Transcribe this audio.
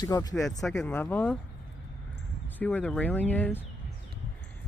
To go up to that second level. See where the railing is?